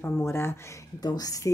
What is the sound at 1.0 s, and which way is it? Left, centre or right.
Speech, left.